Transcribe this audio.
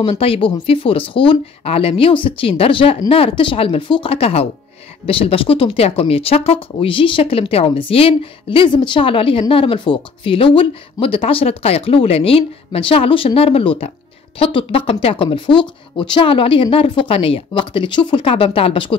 نطيبوهم في four سخون على 160 درجة، نار تشعل من الفوق أكاهو. باش البشكوتو متاعكم يتشقق ويجي الشكل متاعو مزيان لازم تشعلوا عليه النار من الفوق. في الأول مدة 10 دقائق الاولانيين ما نشعلوش النار من اللوطه، تحطوا الطبق متاعكم الفوق وتشعلوا عليه النار الفوقانيه. وقت اللي تشوفوا الكعبة متاع البشكوتو.